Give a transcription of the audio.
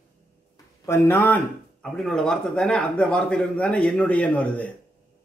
இப்போ நான் அப்படின்னு உள்ள வார்த்தை தானே, அந்த வார்த்தையிலிருந்து தானே என்னுடையன்னு வருது.